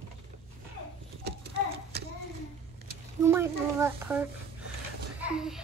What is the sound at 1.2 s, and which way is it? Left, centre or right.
Horse, right.